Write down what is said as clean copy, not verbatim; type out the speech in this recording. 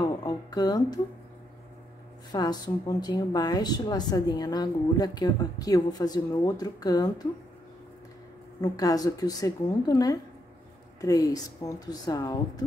Ao canto, faço um pontinho baixo, laçadinha na agulha, aqui eu vou fazer o meu outro canto, no caso aqui o segundo, né? 3 pontos altos.